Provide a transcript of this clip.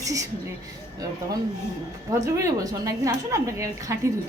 শুনে তখন ভদ্রমহিলা বলেছে, অন্য একদিন আসুন, আপনাকে আমি খাঁটি দুধ।